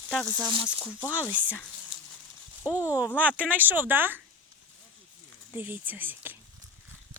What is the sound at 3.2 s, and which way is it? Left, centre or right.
Speech, centre.